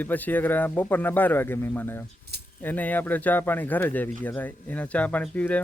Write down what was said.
પછી એક બપોરના 12 વાગે મહેમાન આવ્યા, એને આપણે ચા પાણી ઘરે જ આવી ગયા હતા, એને ચા પાણી પીવડાવ્યા.